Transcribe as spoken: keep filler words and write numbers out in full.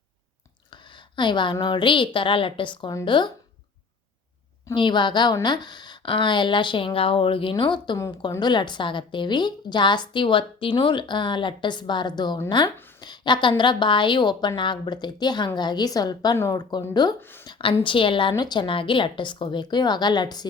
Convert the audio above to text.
ಇವಾಗ ನೋಡಿರಿ, ಈ ಥರ ಲಟ್ಟಿಸ್ಕೊಂಡು ಇವಾಗ ಅವನ್ನ ಎಲ್ಲ ಶೇಂಗಾ ಹೋಳ್ಗೆನೂ ತುಂಬಿಕೊಂಡು ಲಟ್ಸಾಕತ್ತೀವಿ. ಜಾಸ್ತಿ ಒತ್ತಿನೂ ಲಟ್ಟಿಸ್ಬಾರ್ದು ಅವನ್ನ, ಯಾಕಂದ್ರೆ ಬಾಯಿ ಓಪನ್ ಆಗಿಬಿಡ್ತೈತಿ. ಹಾಗಾಗಿ ಸ್ವಲ್ಪ ನೋಡಿಕೊಂಡು ಅಂಚೆ ಎಲ್ಲನೂ ಚೆನ್ನಾಗಿ ಲಟ್ಟಿಸ್ಕೋಬೇಕು. ಇವಾಗ ಲಟ್ಸಿ.